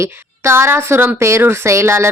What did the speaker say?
தாராசுரம் பேரூர் செயலாளர்.